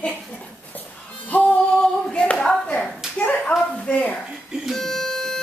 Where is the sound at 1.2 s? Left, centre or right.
Left.